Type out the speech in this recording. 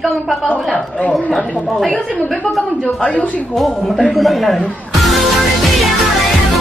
Ikaw magpapahula. Oo, ako papahula. Ayusin mo, babe, huwag ka mag-joke. Ayusin ko. Matagal ko na inayos.